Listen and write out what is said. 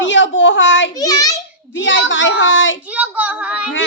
Bio বো হয়, বিআই বাই হয়। হ্যাঁ।